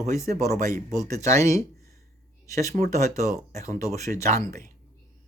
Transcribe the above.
হয়েছে, বড় ভাই বলতে চায়নি, শেষ মুহূর্তে হয়তো এখন তো অবশ্যই জানবে।